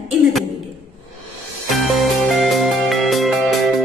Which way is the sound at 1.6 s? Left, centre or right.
Centre.